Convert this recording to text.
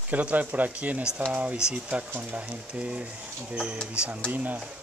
¿Qué lo trae por aquí en esta visita con la gente de Visandina?